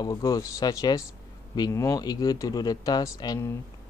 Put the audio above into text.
Our goals, such as being more eager to do the task and